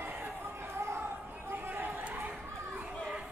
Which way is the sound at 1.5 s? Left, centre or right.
Right.